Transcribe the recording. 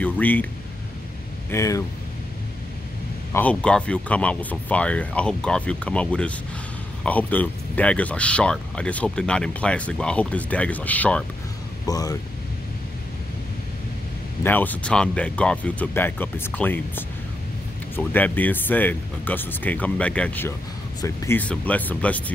Read. And I hope Garfield come out with some fire. I hope Garfield come out with his, I hope the daggers are sharp. I just hope they're not in plastic, but I hope these daggers are sharp. But now it's the time that Garfield to back up his claims. So with that being said, Augustus King coming back at you. Say peace and blessing, bless to you.